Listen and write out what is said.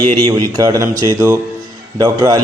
ഉദ്ഘാടനം ചെയ്തു. ഡോക്ടർ.